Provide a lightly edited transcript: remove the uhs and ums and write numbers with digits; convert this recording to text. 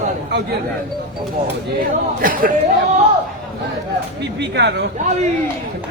အောက်ကျတယ် ပေါ်ကြီး ပိပိကတော့ ရပြီ။